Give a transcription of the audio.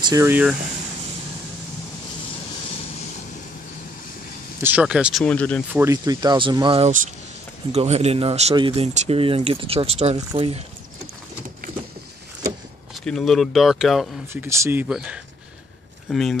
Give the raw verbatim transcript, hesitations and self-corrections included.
Interior. This truck has two hundred forty-three thousand miles. I'll go ahead and uh, show you the interior and get the truck started for you. It's getting a little dark out, if you can see, but I mean,